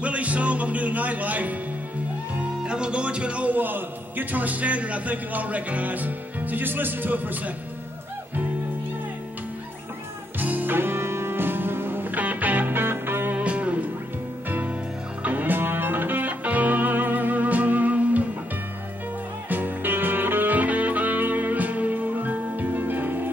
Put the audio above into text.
Willie's song, I'm gonna do the Nightlife. And I'm gonna go into an old guitar standard I think you'll all recognize. So just listen to it for a second.